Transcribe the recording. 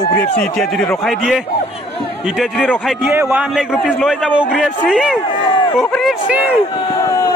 উগ্ৰী FC এতিয়া যদি ৰখাই দিয়ে, এতিয়া যদি ৰখাই দিয়ে, 1 লাখ ৰুপিজ লৈ যাব উগ্ৰী FC, উগ্ৰী FC।